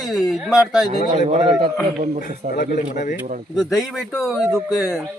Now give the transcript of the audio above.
ಇದು ಮಾಡ್ತಾ ಇದ್ದೀನಿ. ಇದು ದಯವಿಟ್ಟು ಇದಕ್ಕೆ.